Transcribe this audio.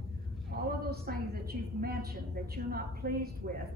All of those things that you've mentioned that you're not pleased with.